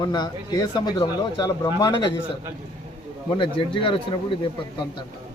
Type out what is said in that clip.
మొన్న కే సముద్రంలో చాలా బ్రహ్మాండంగా చేశారు. మొన్న జడ్జి గారు వచ్చినప్పుడు ఇదే తంతంట.